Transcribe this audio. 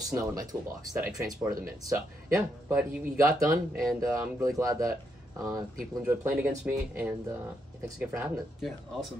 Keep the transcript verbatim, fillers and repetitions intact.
Snow in my toolbox that I transported them in. So yeah, but he, he got done, and uh, I'm really glad that uh, people enjoyed playing against me, and uh, thanks again for having it. Yeah, awesome.